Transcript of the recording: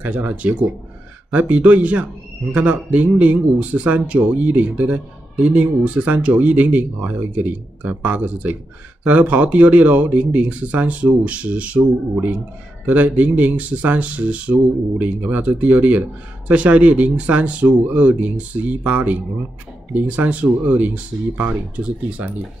看一下它的结果，来比对一下，我们看到005391 0，对不对？005139100，哦，还有一个零，看八个是这个，再来跑到第二列喽，001315101550，对不对？0013101550，有没有？这第二列了。再下一列0315201180，有没有？0315201180就是第三列。